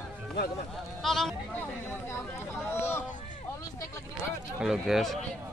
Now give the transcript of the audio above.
Halo guys.